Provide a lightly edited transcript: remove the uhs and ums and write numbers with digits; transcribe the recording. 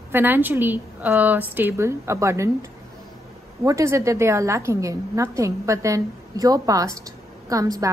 Financially stable, abundant. What is it that they are lacking in? Nothing. But then your past comes back.